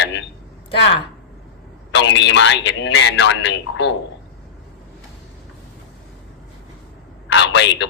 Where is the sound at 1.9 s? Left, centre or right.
Left.